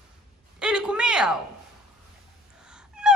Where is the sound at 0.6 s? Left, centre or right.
Centre.